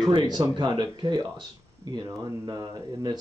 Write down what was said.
Create some kind of chaos, you know, and it's.